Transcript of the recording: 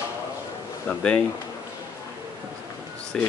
Também. Seja.